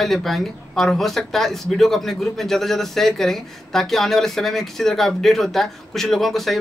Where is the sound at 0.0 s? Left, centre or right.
Centre.